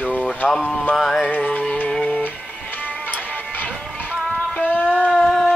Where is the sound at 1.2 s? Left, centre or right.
Left.